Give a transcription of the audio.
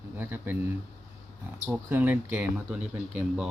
ก็จะเป็น พวกเครื่องเล่นเกมครับตัวนี้เป็นเกมบ